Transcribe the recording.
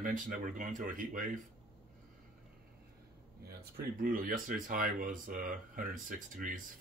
I mentioned that we're going through a heat wave. Yeah, it's pretty brutal. Yesterday's high was 106 degrees.